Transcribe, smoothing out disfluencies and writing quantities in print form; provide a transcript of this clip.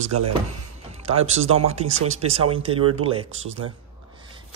Galera, tá? Eu preciso dar uma atenção especial ao interior do Lexus, né?